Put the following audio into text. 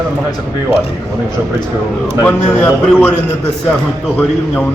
Намагаються копіювати їх. Вони вже, в принципі, навіть Вони апріорі не досягнуть того рівня.